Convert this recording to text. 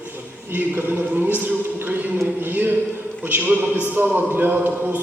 І Кабінет міністрів України, і є очевидна підстава для такого.